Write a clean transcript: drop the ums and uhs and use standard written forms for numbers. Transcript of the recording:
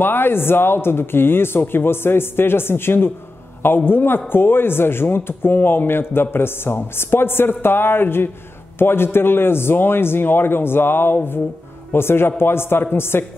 Mais alta do que isso, ou que você esteja sentindo alguma coisa junto com o aumento da pressão. Isso pode ser tarde, pode ter lesões em órgãos-alvo, você já pode estar com sequelas.